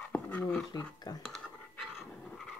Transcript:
Muy rica.